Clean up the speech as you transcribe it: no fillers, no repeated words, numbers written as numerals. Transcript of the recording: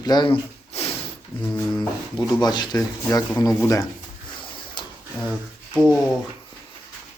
Буду бачити, як воно буде. По